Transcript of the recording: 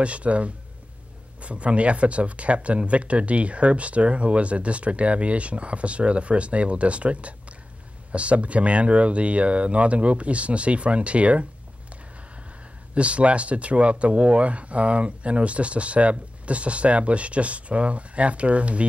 From the efforts of Captain Victor D. Herbster, who was a district aviation officer of the 1st Naval District, a sub-commander of the Northern Group Eastern Sea Frontier. This lasted throughout the war, and it was disestablished just after V.